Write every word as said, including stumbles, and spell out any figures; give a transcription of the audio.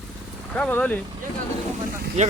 काय भाव झाली? एक.